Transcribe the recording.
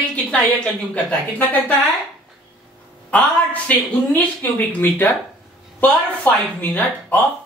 कितना air consume करता है, कितना करता है? 8 से 19 cubic metre per 5 minute of।